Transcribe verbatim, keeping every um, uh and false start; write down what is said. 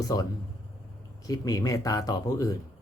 ศล คิดมีเมตตาต่อผู้อื่น